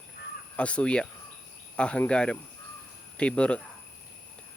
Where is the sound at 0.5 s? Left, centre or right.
Centre.